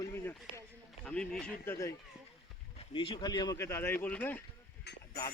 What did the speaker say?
বলবি না, আমি মিশুর দাদাই। মিশু খালি আমাকে দাদাই বলবে। আর দাদা।